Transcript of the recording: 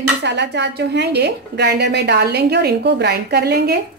मसाला जात जो है ये ग्राइंडर में डाल लेंगे और इनको ग्राइंड कर लेंगे।